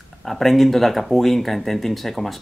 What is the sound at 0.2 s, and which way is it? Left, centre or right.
Speech, centre.